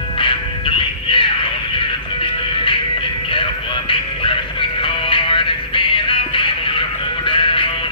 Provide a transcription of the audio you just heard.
After me, gonna do the two-step. Then cowboy boogie, sweetheart, and spin. I want you to pull down.